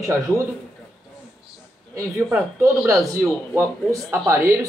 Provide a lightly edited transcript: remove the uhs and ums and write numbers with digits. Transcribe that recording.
Te ajudo. Envio para todo o Brasil os aparelhos.